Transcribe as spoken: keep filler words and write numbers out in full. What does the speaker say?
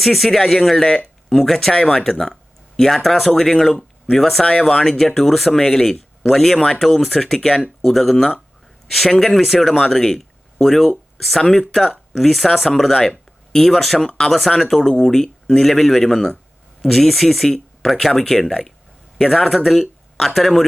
C C രാജ്യങ്ങളുടെ മുഖച്ഛായ മാറ്റുന്ന, യാത്രാ സൗകര്യങ്ങളും വ്യവസായ, വാണിജ്യ, ടൂറിസം മേഖലയിൽ വലിയ മാറ്റവും സൃഷ്ടിക്കാൻ ഉതകുന്ന ഷെങ്കൻ വിസയുടെ മാതൃകയിൽ ഒരു സംയുക്ത വിസ സമ്പ്രദായം ഈ വർഷം അവസാനത്തോടുകൂടി നിലവിൽ വരുമെന്ന് G C C പ്രഖ്യാപിക്കുകയുണ്ടായി. യഥാർത്ഥത്തിൽ അത്തരമൊരു